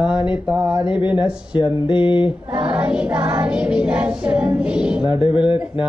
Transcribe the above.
താനി താനി വിനശ്യന്തി. നടുവിൽ.